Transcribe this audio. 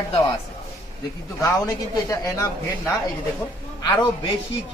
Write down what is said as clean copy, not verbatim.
দেওয়া আছে যে, কিন্তু গাউনে কিন্তু এটা এনাফ ঘের না। এই যে দেখুন আরো বেশি।